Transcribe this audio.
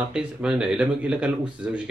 ناقص معنى الا كان الاس زوجي.